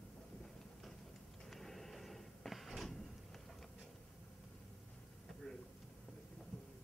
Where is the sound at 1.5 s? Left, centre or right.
Centre.